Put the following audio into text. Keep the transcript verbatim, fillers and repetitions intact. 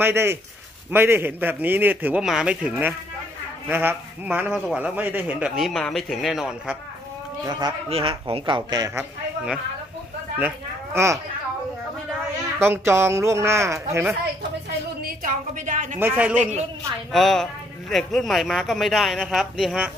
ไม่ได้ ไม่ได้เห็นแบบนี้เนี่ยถือว่ามาไม่ถึงนะ นะครับ มานครสวรรค์แล้วไม่ได้เห็นแบบนี้มาไม่ถึงแน่นอนครับ นะครับ นี่ฮะของเก่าแก่ครับนะ นะอ่า ต้องจองล่วงหน้าเห็นไหม ถ้าไม่ใช่รุ่นนี้จองก็ไม่ได้นะคะ ไม่ใช่รุ่น เด็กรุ่นใหม่ เออเด็กรุ่นใหม่มาก็ไม่ได้นะครับนี่ฮะ